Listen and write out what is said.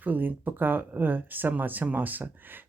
Хвилин, поки сама ця маса.